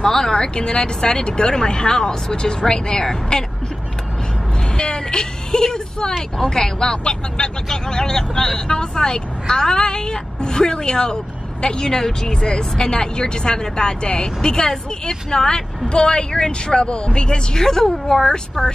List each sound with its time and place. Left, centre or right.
0.0 s speech: centre
4.7 s speech: centre